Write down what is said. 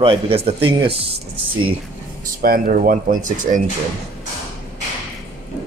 Right, because the thing is, let's see, Xpander 1.6 engine.